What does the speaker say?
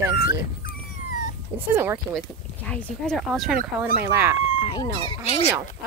Genti. This isn't working with me. Guys, you guys are all trying to crawl into my lap. I know, I know.